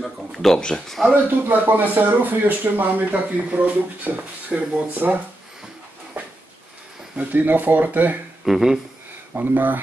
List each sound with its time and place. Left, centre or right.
0.0 s a sound: centre
0.6 s speech: centre
1.1 s speech: right
7.2 s speech: right
8.5 s speech: centre
9.3 s speech: right